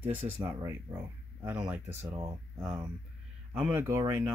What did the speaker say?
This is not right, bro. I don't like this at all. I'm gonna go right now.